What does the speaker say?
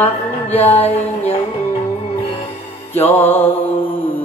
Giai nhân cho.